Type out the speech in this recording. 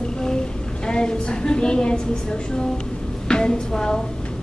And being antisocial, and 12.